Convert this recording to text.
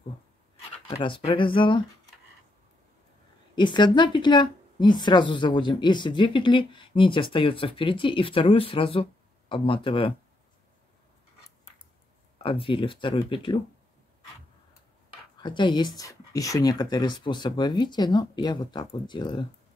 Раз провязала. Если одна петля, нить сразу заводим. Если две петли, нить остается впереди и вторую сразу обматываю. Обвили вторую петлю. Хотя есть еще некоторые способы обвития, но я вот так вот делаю.